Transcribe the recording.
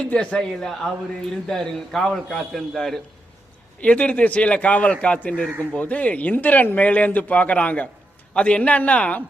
திசையில் அவர் இருந்தார், காவல் காத்திருந்தார். எதிர் திசையில் காவல் காத்துன்னு இருக்கும்போது இந்திரன் மேலேந்து பார்க்குறாங்க. அது என்னன்னா,